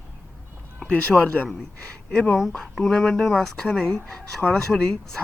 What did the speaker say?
পেশোয়ার জালমি এবং টুর্নামেন্টের মাঝখানেই সরাসরি।